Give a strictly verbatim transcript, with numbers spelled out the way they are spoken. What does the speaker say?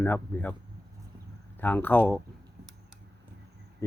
นะครับนี่ครับ ทางเข้า